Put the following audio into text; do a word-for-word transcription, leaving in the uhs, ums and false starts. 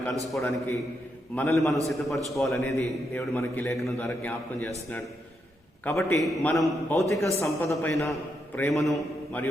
కలుసుకోవడానికి మనల్ని మనం సిద్ధపరచుకోవాలనేది దేవుడు మనకి లేఖనం ద్వారా జ్ఞాపకం చేస్తున్నాడు. కాబట్టి మనం భౌతిక సంపద పైన ప్రేమను మరియు.